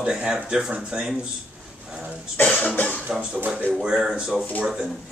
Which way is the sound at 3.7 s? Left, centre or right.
Centre.